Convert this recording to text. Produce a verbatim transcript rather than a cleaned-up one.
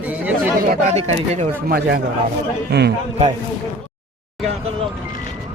एक मोठा अधिकारी गेल्या वर्षी माझ्या अंगावर आला. हम्म. काय?